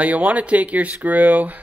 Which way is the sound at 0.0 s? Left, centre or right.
Right.